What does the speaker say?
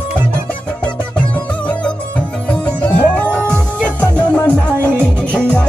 हो कितनो मनाई।